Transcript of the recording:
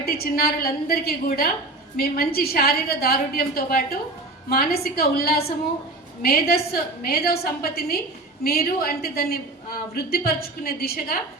చిన్నారులందరికీ కూడా మీ మంచి శారీర దారుఢ్యంతో పాటు మానసిక ఉల్లాసము, మేధో సంపత్తిని మీరు అంటే దాన్ని వృద్ధిపరుచుకునే దిశగా.